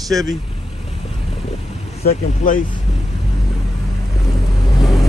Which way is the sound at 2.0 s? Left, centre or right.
Left.